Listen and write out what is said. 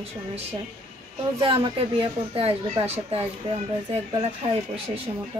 সমস্যা। তো যে আমাকে বিয়ে করতে আসবে, বাসাতে আসবে, আমরা যে একবেলা খাইবো সেই সময়টা।